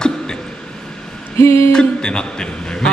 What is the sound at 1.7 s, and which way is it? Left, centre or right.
A man's voice, centre.